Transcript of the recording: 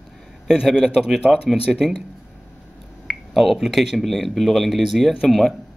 اذهب إلى التطبيقات من setting أو application باللغة الإنجليزية، ثم.